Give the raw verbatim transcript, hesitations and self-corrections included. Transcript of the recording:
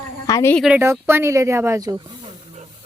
आणि इकडे ढग पण इले त्या बाजू.